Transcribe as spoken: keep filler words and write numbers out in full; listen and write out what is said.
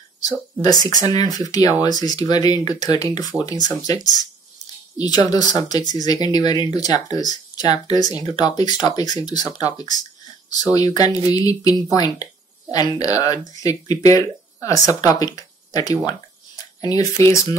So the six hundred fifty hours is divided into thirteen to fourteen subjects. Each of those subjects is again divided into chapters, chapters into topics, topics into subtopics. So you can really pinpoint and uh, like prepare a subtopic that you want, and you'll face no